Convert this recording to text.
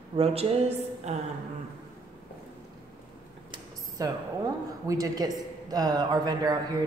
Roaches. So we did get our vendor out here.